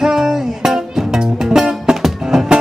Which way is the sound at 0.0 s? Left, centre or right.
Centre.